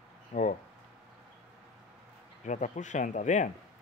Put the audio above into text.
Ó. Já tá puxando, tá vendo?